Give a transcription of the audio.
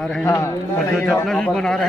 रहे हैं और जो जितना भी बना रहे।